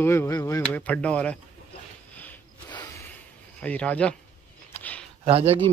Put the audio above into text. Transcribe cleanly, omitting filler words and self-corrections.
ओए ओए ओए ओए फड्डा हो रहा है भाई। राजा, राजा की।